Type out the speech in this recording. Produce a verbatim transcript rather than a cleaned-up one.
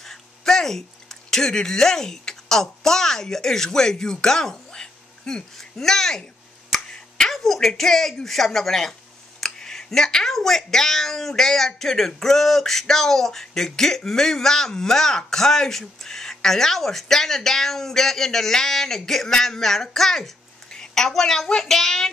Faith to the lake of fire is where you going. Hmm. Now, I want to tell you something over there. Now, I went down there to the drugstore to get me my medication. And I was standing down there in the line to get my medication. And when I went down